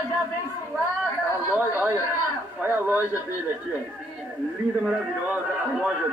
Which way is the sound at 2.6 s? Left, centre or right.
Right.